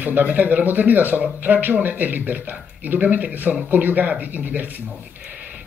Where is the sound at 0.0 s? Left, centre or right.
Right.